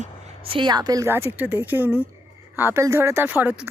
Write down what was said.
সেই আপেল গাছ একটু দেখেই নি। আপেল ধরে তার ফটো।